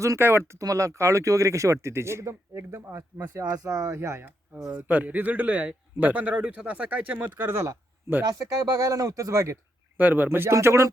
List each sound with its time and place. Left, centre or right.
0.2 s speech: right
0.6 s speech: right
3.5 s speech: right
4.9 s a man's voice: right
8.3 s speech: right
10.0 s speech: right